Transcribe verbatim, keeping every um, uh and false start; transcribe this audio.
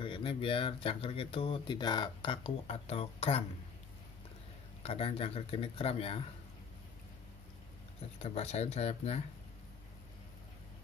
Ini biar jangkrik itu tidak kaku atau kram. Kadang jangkrik ini kram ya. Kita basahin sayapnya.